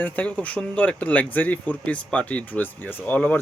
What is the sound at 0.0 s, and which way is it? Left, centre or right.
Speech, centre.